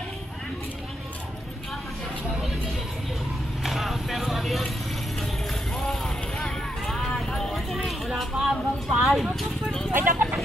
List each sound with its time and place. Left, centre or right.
3.6 s vehicle: centre
5.9 s vehicle: centre
6.8 s clip-clop: centre
9.9 s vehicle: right